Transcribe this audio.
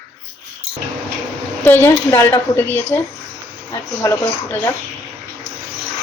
তো এই যে ডালটা ফুটে গিয়েছে, একটু ভালো করে ফুটে যাক।